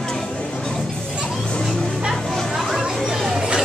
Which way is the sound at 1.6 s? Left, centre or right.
Centre.